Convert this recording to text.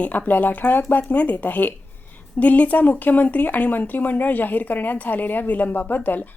आपल्याला ठळक बातम्या देत आहे. दिल्लीचा मुख्यमंत्री आणि मंत्रिमंडळ जाहीर करण्यात झालेल्या विलंबाबद्दल.